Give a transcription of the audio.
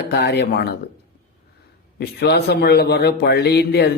കാര്യമാണത്. വിശ്വാസമുള്ളവർ പള്ളീന്റെ.